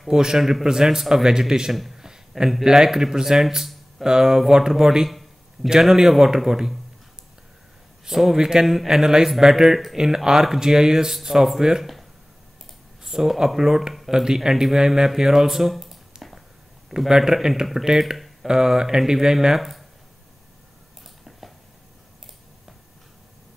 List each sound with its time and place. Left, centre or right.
0.1 s a man's voice: centre
2.0 s a sound: centre
2.6 s a man's voice: centre
8.0 s a man's voice: centre
11.8 s a sound: centre
13.0 s a man's voice: centre
17.1 s a man's voice: centre
18.1 s a sound: centre
18.5 s a man's voice: centre